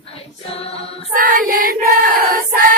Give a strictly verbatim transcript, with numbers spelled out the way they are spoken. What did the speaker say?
Sa.